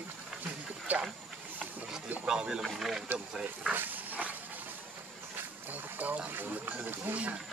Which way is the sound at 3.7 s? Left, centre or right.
Right.